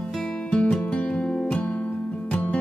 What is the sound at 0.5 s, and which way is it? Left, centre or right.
Music, left.